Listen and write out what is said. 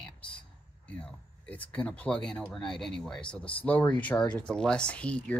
amps. You know, it's going to plug in overnight anyway. So the slower you charge it, the less heat you're